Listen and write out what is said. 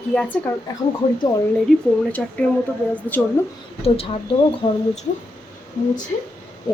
কি আছে, কারণ এখন ঘড়িতে অলরেডি 3:45-এর মতো বাজতে চললো। তো ঝাড় দেবো, ঘর মুছবো, মুছে।